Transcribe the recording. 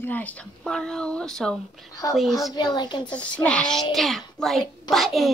You guys tomorrow, so please Hope you like and subscribe. Smash that like button.